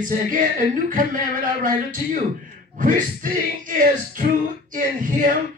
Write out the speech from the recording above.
Say again, a new commandment I write unto you, which thing is true in him.